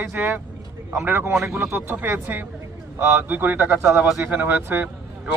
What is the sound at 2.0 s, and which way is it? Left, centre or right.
Speech, right.